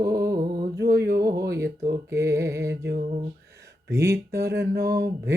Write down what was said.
જોયો હોય તો કહેજો. ભીતરનો.